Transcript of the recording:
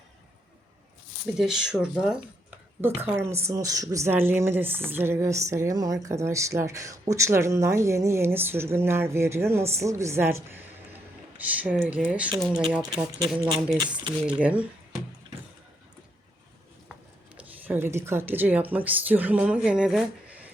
Bir de şurada bakar mısınız, şu güzelliğimi de sizlere göstereyim arkadaşlar. Uçlarından yeni yeni sürgünler veriyor. Nasıl güzel. Şöyle şunun da yapraklarından besleyelim. Şöyle dikkatlice yapmak istiyorum ama gene de.